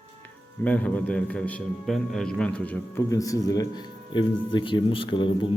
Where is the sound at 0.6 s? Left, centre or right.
Centre.